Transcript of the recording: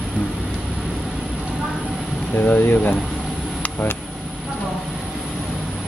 Te da diu kan. Hoi.